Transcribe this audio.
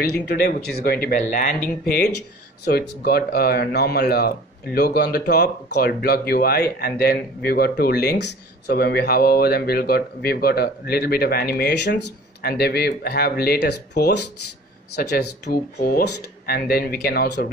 Building today, which is going to be a landing page. So it's got a normal logo on the top called BlockUI, and then we've got two links. So when we hover over them, we've got a little bit of animations, and then we have latest posts such as to post, and then we can also